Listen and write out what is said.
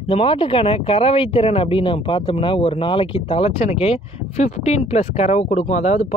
இந்த மாட்டுக்கான கறவை திறன் அப்படின்னு நம்ம பார்த்தோம்னா ஒரு நாளைக்கு தலைச்சனுக்கே 15+ கறவை கொடுக்கும். அதாவது